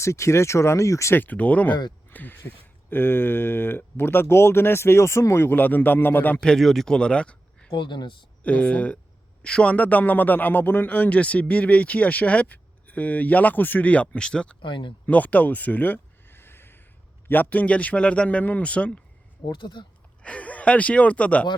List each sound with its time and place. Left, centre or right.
0.0 s speech: left
1.2 s a man's voice: left
6.4 s speech: centre
7.7 s speech: left
8.4 s a man's voice: centre
14.6 s speech: left
15.0 s a sound: centre
17.2 s a man's voice: left
19.5 s speech: left
20.2 s speech: centre